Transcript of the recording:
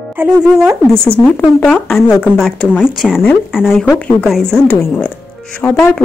Hello everyone, this is me Pumpa and welcome back to my channel and I hope you guys are doing well. সবার।